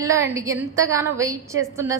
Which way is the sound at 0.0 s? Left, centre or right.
Centre.